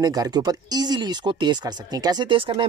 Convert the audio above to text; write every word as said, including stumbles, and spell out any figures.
घर के ऊपर इजीली इसको तेज कर सकते हैं। कैसे तेज करना है?